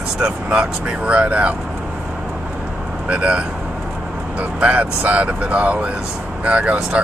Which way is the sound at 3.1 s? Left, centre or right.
Right.